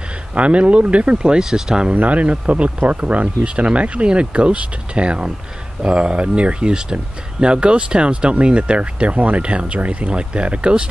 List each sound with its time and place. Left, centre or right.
0.3 s speech: right; by 1.9 s centre
2.0 s speech: right